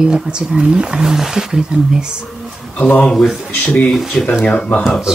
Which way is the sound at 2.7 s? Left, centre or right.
Left.